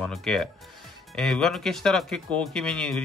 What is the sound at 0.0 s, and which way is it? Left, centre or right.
Speech, centre.